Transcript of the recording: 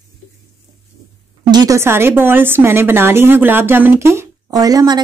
जी तो सारे बॉल्स मैंने बना ली हैं गुलाब जामुन के। ऑयल हमारा।